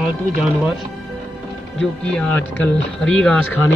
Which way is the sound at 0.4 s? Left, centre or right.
Centre.